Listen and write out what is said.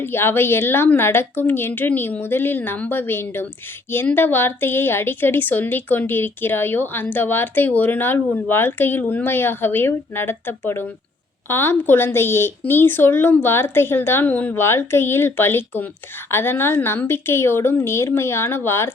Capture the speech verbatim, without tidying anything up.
அவையெல்லாம் நடக்கும் என்று நீ முதலில் நம்ப வேண்டும். எந்த வார்த்தையை அடிக்கடி சொல்லிக் கொண்டிருக்கிறாயோ அந்த வார்த்தை ஒரு நாள் உன் வாழ்க்கையில் உண்மையாகவே நடத்தப்படும். ஆம் குழந்தையே, நீ சொல்லும் வார்த்தைகள்தான் உன் வாழ்க்கையில் பலிக்கும். அதனால் நம்பிக்கையோடும் நேர்மையான வார்த்தை.